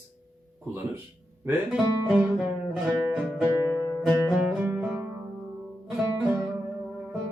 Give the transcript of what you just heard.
Kullanır ve.